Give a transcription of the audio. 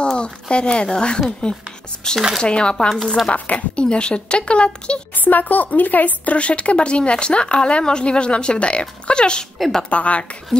Ferrero. Z przyzwyczajenia łapałam za zabawkę. I nasze czekoladki. W smaku Milka jest troszeczkę bardziej mleczna, ale możliwe, że nam się wydaje. Chociaż chyba tak.